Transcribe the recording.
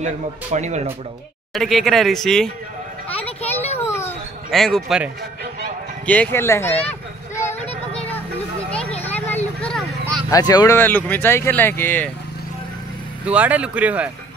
में पानी भरना पड़ा। अरे के करे ऋषि? अरे खेल हूं। एंग ऊपर के खेले है? अच्छा उड़े लुकमी चाई खेले है के? तू आड़े लुक रहे है।